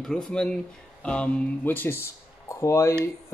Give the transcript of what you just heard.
Improvement, which is quite